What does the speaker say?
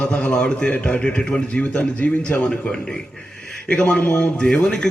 తహతహలాడితే ఆడేటటువంటి జీవితాన్ని జీవించామనుకోండి, ఇక మనము దేవునికి.